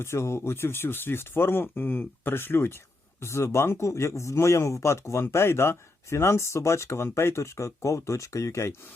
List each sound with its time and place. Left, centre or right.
0.0 s speech: left
3.2 s speech: left